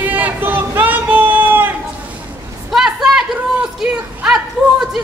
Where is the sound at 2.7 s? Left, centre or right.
Centre.